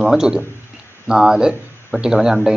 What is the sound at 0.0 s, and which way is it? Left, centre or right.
A man's voice, centre.